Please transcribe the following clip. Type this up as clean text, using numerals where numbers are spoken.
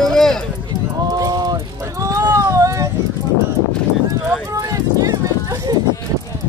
すごい。